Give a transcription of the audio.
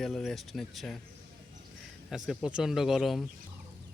Rest নিচ্ছে। আজকে প্রচণ্ড গরম।